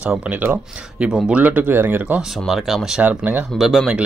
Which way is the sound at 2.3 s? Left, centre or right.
Centre.